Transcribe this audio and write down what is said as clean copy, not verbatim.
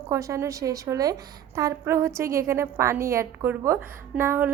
কষানো শেষ হলে তারপরে হচ্ছে গিয়ে এখানে পানি অ্যাড করব, না হলে।